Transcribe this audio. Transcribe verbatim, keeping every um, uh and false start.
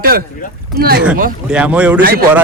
Demo एवढीशी Pora.